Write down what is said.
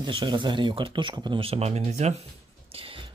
Что я разогрею картошку, потому что маме нельзя.